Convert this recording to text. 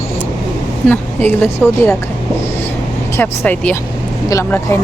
না, এগুলো সৌদিরা খায়, খ্যাপসাই দিয়া, এগুলো আমরা খাই না।